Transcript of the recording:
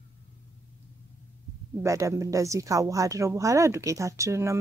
በደንብ እንደዚህ ካዋሃድነው በኋላ ዱቄታችንን ነው።